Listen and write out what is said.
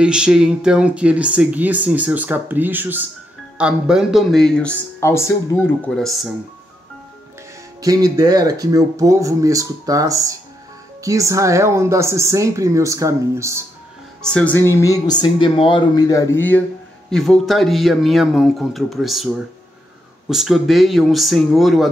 Deixei então que eles seguissem seus caprichos, abandonei-os ao seu duro coração. Quem me dera que meu povo me escutasse, que Israel andasse sempre em meus caminhos. Seus inimigos sem demora humilharia e voltaria minha mão contra o opressor. Os que odeiam o Senhor o